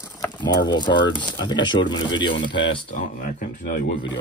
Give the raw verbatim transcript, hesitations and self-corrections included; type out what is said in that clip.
Marvel cards. I think I showed them in a video in the past. I, don't, I can't tell you what video.